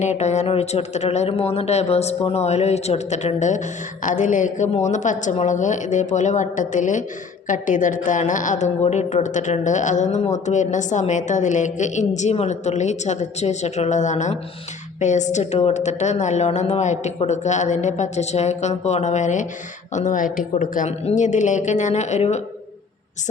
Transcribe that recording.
കേട്ടോ ഞാൻ ഒഴിച്ചു കൊടുത്തിട്ടുള്ളത്. ഒരു 3 table spoon oil ഒഴിച്ചു കൊടുത്തിട്ടുണ്ട്. അതിലേക്ക് 3 പച്ചമുളക് ഇതേപോലെ വട്ടത്തിൽ കട്ട് ചെയ്തെടുത്താണ്, അതും കൂടി ഇട്ട് കൊടുത്തിട്ടുണ്ട്. അതൊന്ന് മൂത്ത് വരുന്ന സമയത്ത് അതിലേക്ക് ഇഞ്ചി വെളുത്തുള്ളി ചതച്ച് വെച്ചിട്ടുള്ളതാണ് പേസ്റ്റ് ഇട്ട് കൊടുത്തിട്ട് നല്ലോണം ഒന്ന് വഴറ്റി കൊടുക്കുക. അതിന്റെ പച്ചച്ചുവയൊക്കെ ഒന്ന് പോണ വരെ ഒന്ന് വഴറ്റി കൊടുക്കുക. ഇനി ഇതിലേക്ക് ഞാൻ ഒരു